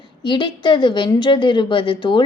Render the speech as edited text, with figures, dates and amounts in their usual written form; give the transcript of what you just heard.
இடித்தது வென்றதிருபது தோள்.